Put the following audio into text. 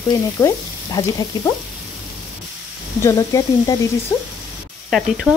এনেকৈ ভাজি থাকিব। জলকীয়া তিনিটা দি দিছোঁ। কাটি থোৱা।